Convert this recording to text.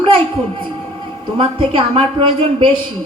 আমরাই খুঁজছি, তোমার থেকে আমার প্রয়োজন বেশি।